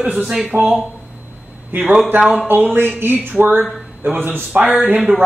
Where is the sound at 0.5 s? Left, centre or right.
Right.